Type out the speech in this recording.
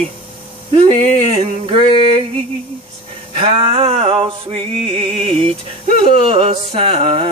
Amazing grace, how sweet the sound.